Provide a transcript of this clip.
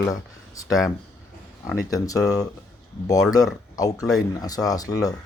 Stamp आणि त्यांचं border outline असं असलेलं.